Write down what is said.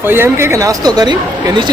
પછી એમ કે નાસ્તો કરી કે નીચે.